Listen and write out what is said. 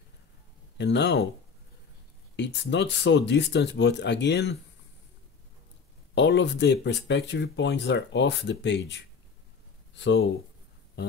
And now it's not so distant, but again, all of the perspective points are off the page. So